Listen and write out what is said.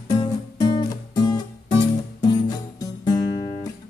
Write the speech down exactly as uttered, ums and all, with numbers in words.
(no speech)